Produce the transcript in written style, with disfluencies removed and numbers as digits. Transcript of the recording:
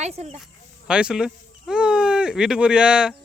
Hi சொல்லுடா. Hi சொல்லு. Hi. வீட்டுக்கு போறியா?